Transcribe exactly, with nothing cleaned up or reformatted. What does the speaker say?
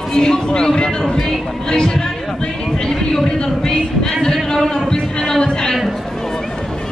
يوم يبريد ربي غير شران الضيل تعلم يبريد ربي أنزل ربي سبحانه وتعالى.